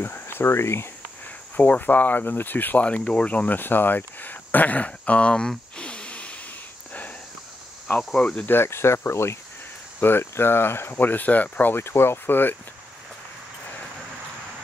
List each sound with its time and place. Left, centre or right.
0.0 s speech: left
1.6 s speech: left
2.8 s speech: centre
3.3 s speech: left
3.5 s a sound: left
8.2 s speech: left
8.5 s speech: left
9.9 s speech: left
11.7 s speech: left